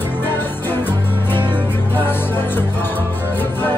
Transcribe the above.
(no speech)